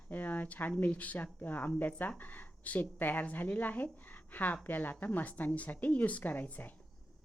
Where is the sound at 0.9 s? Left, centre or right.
Left.